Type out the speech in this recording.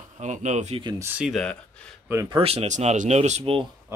I don't know if you can see that, but in person it's not as noticeable.